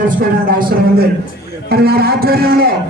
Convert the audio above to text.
తెలుసుకోవడానికి అవసరం ఉంది. మరి వారి ఆధ్వర్యంలో.